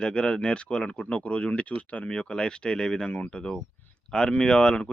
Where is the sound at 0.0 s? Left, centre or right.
Left.